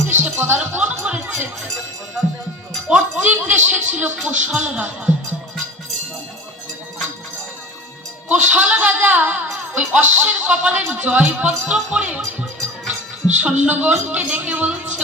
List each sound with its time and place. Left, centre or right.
0.2 s speech: right
0.8 s speech: right
2.9 s speech: right
8.3 s speech: right